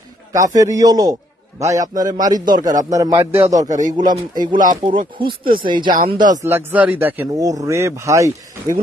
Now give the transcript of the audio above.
কাফের ইয়েলো ভাই, আপনারে মারির দরকার, আপনারে মার দেওয়া দরকার। এইগুলা আপুরা খুঁজতেছে। এই যে আন্দাজ লাক্সারি দেখেন, ও রে ভাই, এগুলো।